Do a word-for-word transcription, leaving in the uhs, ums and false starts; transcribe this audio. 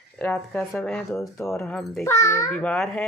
रात का समय है दोस्तों और हम देखिए बीमार हैं।